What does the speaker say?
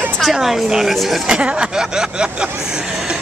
Tiny.